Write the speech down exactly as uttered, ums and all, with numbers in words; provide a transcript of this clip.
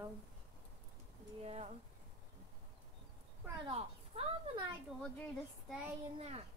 Yeah. Rudolph, haven't I told you to stay in there?